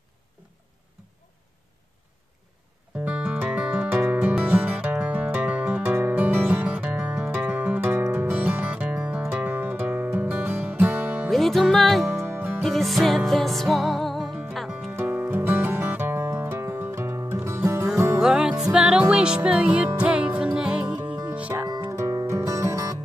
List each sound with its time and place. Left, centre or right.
3.1 s music: centre
11.2 s music: centre
12.3 s music: right
12.6 s music: centre
14.9 s music: right
18.2 s music: centre
21.6 s music: right